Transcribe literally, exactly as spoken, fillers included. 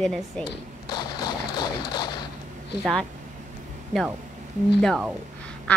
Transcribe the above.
Gonna say that word. Is that? No. No.